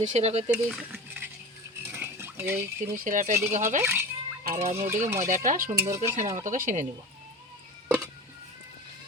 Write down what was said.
সেরা করতে দিয়েছি, এই চিনি সেরাটা এদিকে হবে, আর আমি ওদিকে ময়দাটা সুন্দর করে সেনা মতো করে সেনে নেব।